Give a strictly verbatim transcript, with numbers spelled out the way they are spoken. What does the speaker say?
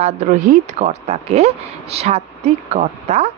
রহিত কর্তাকে সাত্ত্বিক কর্তা।